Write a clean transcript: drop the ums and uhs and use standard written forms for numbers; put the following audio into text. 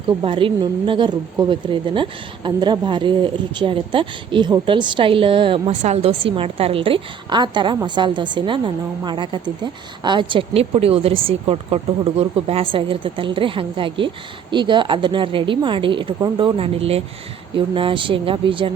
ಭಾರಿ ನುಣ್ಣಗೆ ರುಬ್ಕೋಬೇಕ್ರಿ ಇದನ್ನು, ಅಂದ್ರೆ ಭಾರಿ ರುಚಿಯಾಗತ್ತೆ. ಈ ಹೋಟೆಲ್ ಸ್ಟೈಲ್ ಮಸಾಲೆ ದೋಸೆ ಮಾಡ್ತಾರಲ್ರಿ, ಆ ಥರ ಮಸಾಲೆ ದೋಸೆನ ನಾನು ಮಾಡಾಕತ್ತಿದ್ದೆ. ಚಟ್ನಿ ಪುಡಿ ಉದುರಿಸಿ ಕೊಟ್ಟು ಕೊಟ್ಟು ಹುಡುಗರಿಗೂ ಬೇಸರ ಆಗಿರ್ತೈತಲ್ರಿ, ಹಾಗಾಗಿ ಈಗ ಅದನ್ನು ರೆಡಿ ಮಾಡಿ ಇಟ್ಕೊಂಡು ನಾನಿಲ್ಲೇ ಇವನ್ನ ಶೇಂಗಾ ಬೀಜನ.